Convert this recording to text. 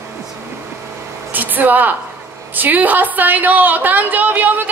実は18歳のお誕生日を迎